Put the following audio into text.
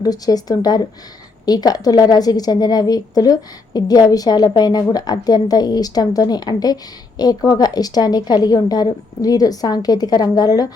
కృషి చేస్తుంటారు. ఇక తులారాశికి చెందిన వ్యక్తులు విద్యా విషయాలపైన కూడా అత్యంత ఇష్టంతోనే అంటే ఎక్కువగా ఇష్టాన్ని కలిగి ఉంటారు. వీరు సాంకేతిక రంగాలలో.